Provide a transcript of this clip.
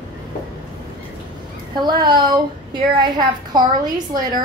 Hello, here I have Carly's litter.